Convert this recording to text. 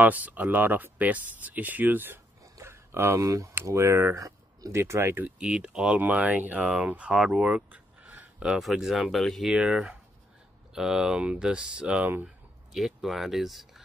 A lot of pests issues where they try to eat all my hard work. For example, here this eggplant is